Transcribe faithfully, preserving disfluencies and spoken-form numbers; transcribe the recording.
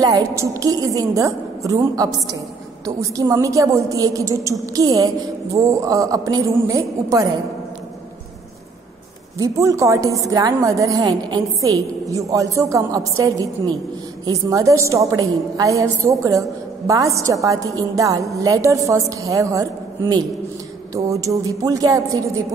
Chutki is in the room upstairs. तो उसकी mummy क्या बोलती है कि जो चुटकी है वो अपने रूम में ऊपर है। Vipul caught his grandmother hand and said, "You also come upstairs with me." His mother stopped him. "I have soaked Ba's chapati in dal. Let her first have her meal." तो जो विपुल क्या, फिर विपुल।